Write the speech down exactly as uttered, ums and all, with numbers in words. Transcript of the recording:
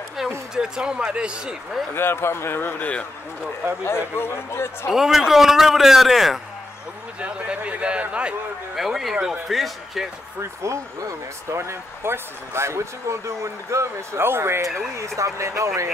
Man, we were just talking about that shit, man. I got an apartment in Riverdale. I'll be back. Hey, bro, we just talking. When we going to Riverdale then? We was just on that bit last night. Man, we need to go fish and catch some free food. We were starting them horses and shit. Like, what you gonna do when the government shut down? No red. We ain't stopping at no red.